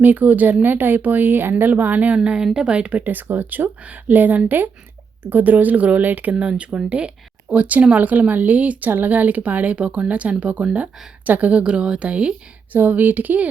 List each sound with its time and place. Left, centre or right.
0.0 s speech: right
2.1 s speech: centre
6.3 s speech: centre
12.7 s speech: right